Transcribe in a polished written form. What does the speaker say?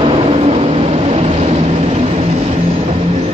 (no speech)